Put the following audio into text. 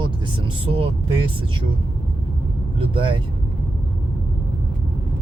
800, 1000 людей.